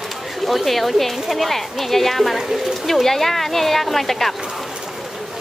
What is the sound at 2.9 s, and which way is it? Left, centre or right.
A woman's voice, centre.